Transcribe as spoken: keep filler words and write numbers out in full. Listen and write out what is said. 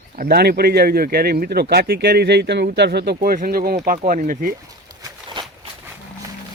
આ દાણી પડી જવી જોઈએ કેરી. મિત્રો, કાચી કેરી છે એ તમે ઉતારશો તો કોઈ સંજોગોમાં પાકવાની નથી.